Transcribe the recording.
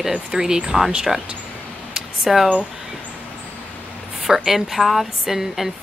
3D construct. So for empaths and